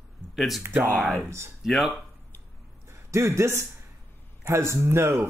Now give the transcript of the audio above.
It's gone. Dies. Yep. Dude, this has no